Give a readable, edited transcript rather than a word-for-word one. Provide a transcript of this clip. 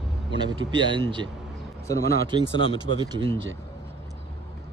Unavitupia nje. Sasa ndio maana watu wengi sana wametupa vitu nje.